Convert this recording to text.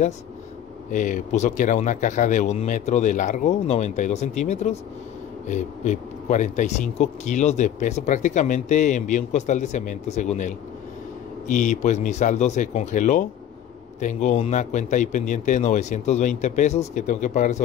Puso que era una caja de 1 metro de largo, 92 centímetros, 45 kilos de peso. Prácticamente envié un costal de cemento, según él. Y pues mi saldo se congeló. Tengo una cuenta ahí pendiente de 920 pesos que tengo que pagar.